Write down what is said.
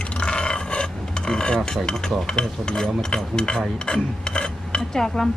กินก็ใส่มะกอกด้วยพอดีเอามาจากเมืองไทย มาจากลำ